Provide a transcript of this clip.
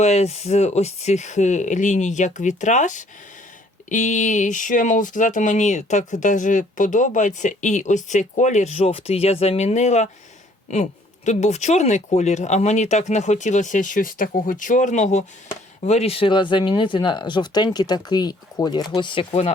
Без ось цих ліній, як вітраж. І що я можу сказати, мені так даже подобається. І ось цей колір жовтий я замінила. Ну, тут був чорний колір, а мені так не хотілося щось такого чорного. Вирішила замінити на жовтенький такий колір. Ось як вона.